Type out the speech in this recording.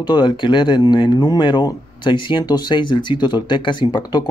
Auto de alquiler en el número 606 del sitio Toltecas impactó